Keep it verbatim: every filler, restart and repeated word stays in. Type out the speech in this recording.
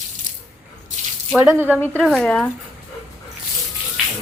वर्डन तुझा मित्र खंय?